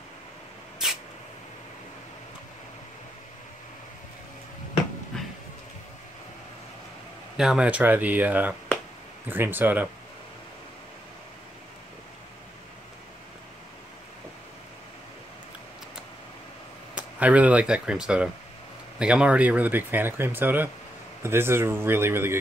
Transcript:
Now I'm going to try the cream soda. I really like that cream soda. Like, I'm already a really big fan of cream soda, but this is a really, really good.